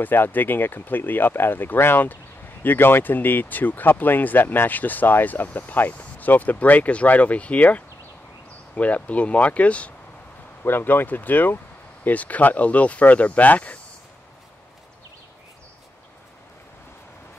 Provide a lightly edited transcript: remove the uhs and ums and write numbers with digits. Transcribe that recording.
Without digging it completely up out of the ground, you're going to need two couplings that match the size of the pipe. So if the break is right over here, where that blue mark is, what I'm going to do is cut a little further back.